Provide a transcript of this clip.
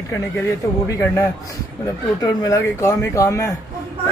करने के लिए, तो वो भी करना है। मतलब टोटल मिला के काम ही काम है।